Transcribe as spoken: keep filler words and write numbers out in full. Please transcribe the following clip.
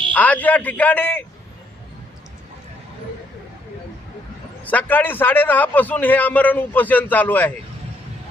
आज या ठिकाणी सकाळी साडेदहा पासून हे आमरण उपोषण चालू आहे.